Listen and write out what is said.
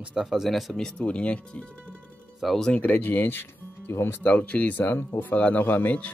Vamos estar fazendo essa misturinha aqui. Só os ingredientes que vamos estar utilizando. Vou falar novamente.